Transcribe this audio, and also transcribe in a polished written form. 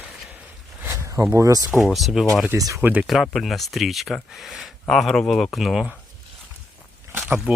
Обов'язково собівартість входить крапельна стрічка, агроволокно або